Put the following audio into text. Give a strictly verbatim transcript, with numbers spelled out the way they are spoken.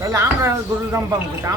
তাহলে আমরা গরুর দাম পাবো কোথায়?